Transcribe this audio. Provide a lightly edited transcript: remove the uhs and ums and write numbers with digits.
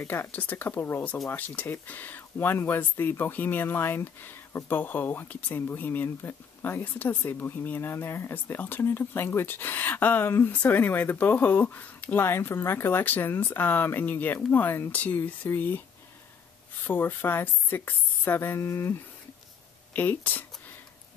I got just a couple rolls of washi tape. One was the Bohemian line, or boho. I keep saying Bohemian, but well, I guess it does say Bohemian on there as the alternative language. So anyway, the boho line from Recollections, and you get 1, 2, 3, 4, 5, 6, 7, 8.